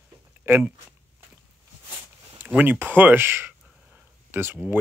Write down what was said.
And when you push this